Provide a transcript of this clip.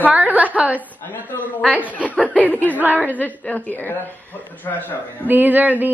Carlos! I'm going to throw them away. I can't believe these flowers are still here. I got to put the trash out right now. These are the